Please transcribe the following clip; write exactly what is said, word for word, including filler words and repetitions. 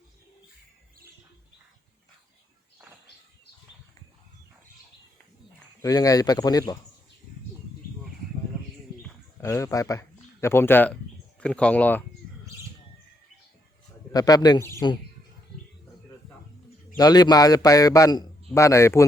หรือยังไงจะไปกับพ่อนิดบ่ เออไปไปเดี๋ยวผมจะขึ้นของรอ ไปแป๊บหนึ่งอืม แล้วรีบมาจะไปบ้านบ้านไอ้พูน